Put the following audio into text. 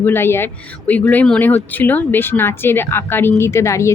ইয়ার, ওইগুলোই মনে হচ্ছিল। বেশ নাচের আকার ইঙ্গিতে দাঁড়িয়ে।